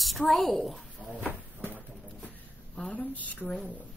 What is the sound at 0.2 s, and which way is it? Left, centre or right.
Speech, centre.